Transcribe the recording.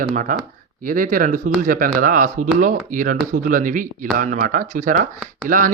అన్నమాట. ఏదైతే రెండు సూదులు చెప్పాను కదా, ఆ సూదుల్లో ఈ రెండు సూదులు అనేవి ఇలా అన్నమాట. చూసారా, ఇలా.